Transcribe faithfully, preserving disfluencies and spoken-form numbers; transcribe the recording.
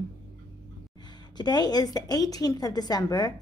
Today is the eighteenth of December.